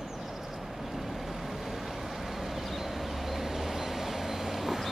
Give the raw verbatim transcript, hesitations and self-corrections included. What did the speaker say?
(no speech)